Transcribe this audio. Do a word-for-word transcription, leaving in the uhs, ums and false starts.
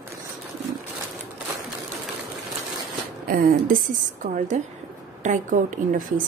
Uh, this is called the tricot interface.